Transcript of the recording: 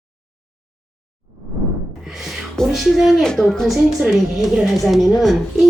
우리 시장에 또 컨센트를 얘기를 하자면은.